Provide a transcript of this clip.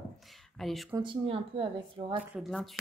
Allez, je continue un peu avec l'oracle de l'intuition.